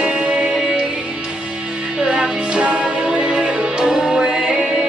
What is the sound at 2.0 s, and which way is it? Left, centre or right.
Music, right.